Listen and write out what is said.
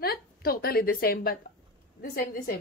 Not totally the same, but the same.